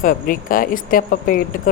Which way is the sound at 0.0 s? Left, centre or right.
Left.